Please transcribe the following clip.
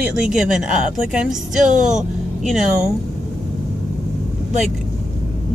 Given up. Like, I'm still, you know, like,